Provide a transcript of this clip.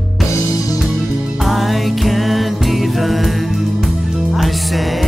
I can't even, I say.